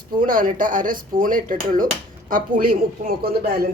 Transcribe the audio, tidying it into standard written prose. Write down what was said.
സ്പൂണാണ് കേട്ടോ, അര സ്പൂൺ ഇട്ടിട്ടുള്ളൂ. ആ പുളിയും ഉപ്പും ഒക്കെ ഒന്ന് ബാലൻസ്.